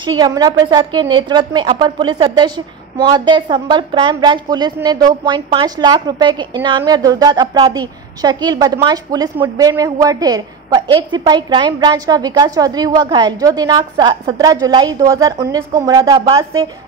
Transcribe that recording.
श्री यमुना प्रसाद के नेतृत्व में अपर पुलिस अध्यक्ष महोदय संभल crime branch police ने 2.5 लाख रुपए के इनामी और दुर्दांत अपराधी शकील बदमाश पुलिस मुठभेड़ में हुआ ढेर व एक सिपाही क्राइम ब्रांच का विकास चौधरी हुआ घायल, जो दिनांक 17 जुलाई 2019 को मुरादाबाद से।